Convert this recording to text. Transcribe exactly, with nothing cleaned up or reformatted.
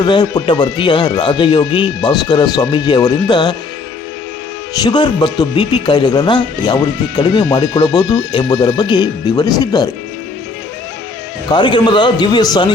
ಪುಟ್ಟಪರ್ತಿಯ ರಾಜಯೋಗಿ ಭಾಸ್ಕರ ಸ್ವಾಮೀಜಿ ಅವರಿಂದ ಶುಗರ್ ಮತ್ತು B P ಕಾಯಿಲೆಗಳನ್ನು ಯಾವ ರೀತಿ ಕಡಿಮೆ ಮಾಡಿಕೊಳ್ಳಬಹುದು ಎಂಬುದರ ಬಗ್ಗೆ ವಿವರಿಸಿದ್ದಾರೆ. ಕಾರ್ಯಕ್ರಮದ ದಿವ್ಯ ಸಾನ್ನಿಧ್ಯ.